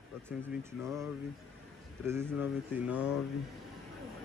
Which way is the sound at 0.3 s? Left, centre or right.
Centre.